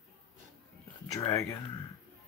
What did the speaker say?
Dragon.